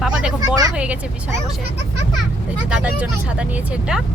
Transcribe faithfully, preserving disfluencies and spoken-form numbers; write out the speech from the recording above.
বাবা দেখো বড় হয়ে গেছে পিছনে বসে। এই যে দাদার জন্য ছাতা নিয়েছে একটা।